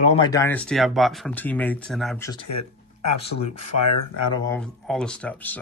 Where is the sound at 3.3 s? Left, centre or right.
Left.